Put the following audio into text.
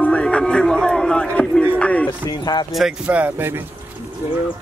Lake. I'm Taylor Hall, not keep me a steak. Take 5, baby.